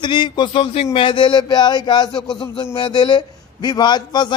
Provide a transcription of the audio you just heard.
कुसुम सिंह महदेले पे आ गई। कहा से कुसुम सिंह महदेले भी भाजपा।